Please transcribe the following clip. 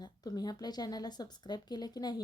तुम्ही आपल्या चॅनलला सबस्क्राईब केलं की नाही?